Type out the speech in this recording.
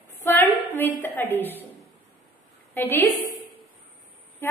Fun with addition. That is, you